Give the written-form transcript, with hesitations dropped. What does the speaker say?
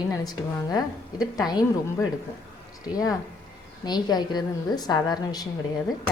நினச்சிக்கிடுவாங்க. இது டைம் ரொம்ப எடுக்கும். சரியா? நெய் காய்க்கிறது வந்து சாதாரண விஷயம் கிடையாது.